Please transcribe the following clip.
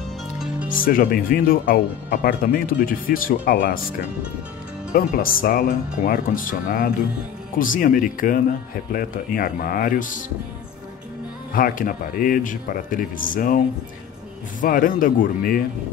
Seja bem-vindo ao apartamento do edifício Alaska. Ampla sala com ar-condicionado, cozinha americana repleta em armários, rack na parede para televisão, varanda gourmet.